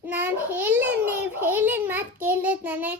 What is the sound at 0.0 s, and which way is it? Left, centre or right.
A child's voice, centre.